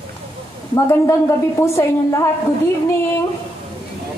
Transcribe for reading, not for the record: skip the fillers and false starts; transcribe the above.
Magandang gabi po sa inyong lahat. Good evening.